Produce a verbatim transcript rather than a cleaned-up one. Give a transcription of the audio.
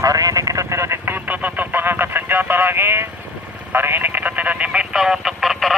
Hari ini kita tidak dituntut untuk mengangkat senjata lagi. Hari ini kita tidak diminta untuk berperang.